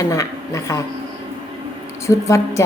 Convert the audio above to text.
นะนะคะ ชุดวัดใจ